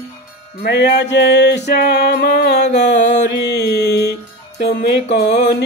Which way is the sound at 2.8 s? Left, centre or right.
Left.